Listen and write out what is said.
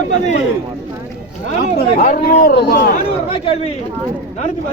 600 ரூபாய். 400 ரூபாய் கேள்வி. 410.